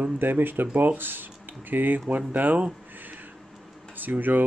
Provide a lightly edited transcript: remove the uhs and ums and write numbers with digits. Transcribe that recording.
Don't damage the box. Okay, one down. As usual,